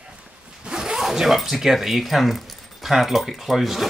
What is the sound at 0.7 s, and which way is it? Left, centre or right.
Speech, centre.